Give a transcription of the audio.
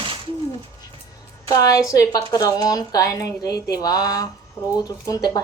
काय स्वयंपाक करावं काय नाही रे देवा. रोज उठून ते.